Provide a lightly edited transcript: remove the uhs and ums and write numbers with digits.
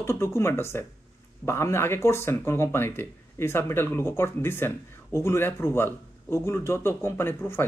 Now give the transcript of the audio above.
Document আছে বা আপনি আগে করছেন কোনো কোম্পানিতে, এই সাবমিটালগুলো দিচ্ছেন, ওগুলোর অ্যাপ্রুভাল, ওগুলোর যত কোম্পানি প্রোফাইল।